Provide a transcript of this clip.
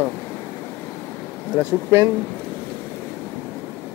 על השוק פן.